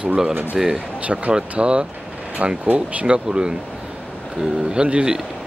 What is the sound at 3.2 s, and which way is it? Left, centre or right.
Speech, right.